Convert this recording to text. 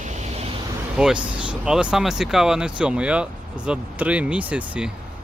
Ось, але саме цікаве не в цьому. Я за 3 місяці.